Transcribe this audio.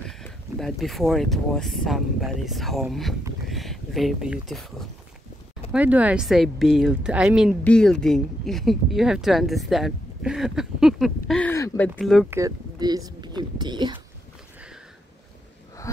But before it was somebody's home. Very beautiful. Why do I say build? I mean building. You have to understand. But look at this beauty.